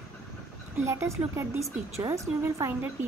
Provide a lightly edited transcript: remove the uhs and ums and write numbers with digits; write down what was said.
Let us look at these pictures. You will find that